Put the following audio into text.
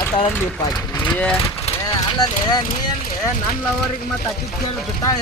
ಅಲ್ಲಲ್ಲಿ ಪಾಕಿ. ಏ ಅಲ್ಲಲ್ಲಿ, ನೀ ಎಲ್ಲಿ ನನ್ನ ಲವರಿಗೆ ಮತ್ತೆ ಅಕ್ಕಿ ಕೇಳಿ ಬಿಟ್ಟಾಳ.